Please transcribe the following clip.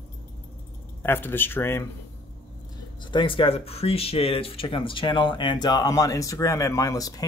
After the stream. So thanks, guys. I appreciate it for checking out this channel. And I'm on Instagram @mindlesspaint.